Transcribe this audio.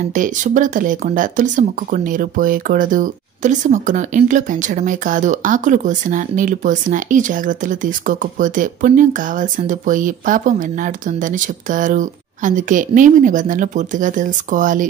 అంటే శుభ్రత లేకుండా తులసి మొక్కకు నీరు పోయకూడదు. తులసి మొక్కను ఇంట్లో పెంచడమే కాదు, ఆకులు కోసినా నీళ్లు పోసినా ఈ జాగ్రత్తలు తీసుకోకపోతే పుణ్యం కావాల్సింది పోయి పాపం వెన్నాడుతుందని చెప్తారు. అందుకే నియమ నిబంధనలు పూర్తిగా తెలుసుకోవాలి.